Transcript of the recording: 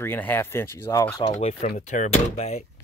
3.5 inch exhaust all the way from the turbo back.